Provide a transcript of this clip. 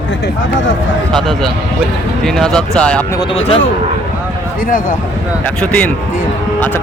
7,000। 3,000 চাই। আপনি কত বলছেন? 3,000। 103। আচ্ছা।